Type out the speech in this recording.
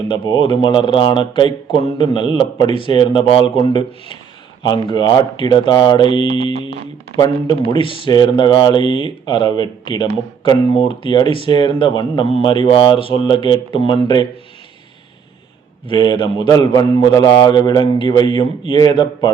போது மலர்றான கை கொண்டு நல்லபடி சேர்ந்த பால் கொண்டு அங்கு ஆட்டிட தாடை பண்டு முடி சேர்ந்த காலை அறவெட்டிட முக்கண் மூர்த்தி அடி சேர்ந்த வண்ணம் அறிவார் சொல்ல கேட்டும் அன்றே. வேத முதல்வன் முதலாக விளங்கி வையும் ஏத.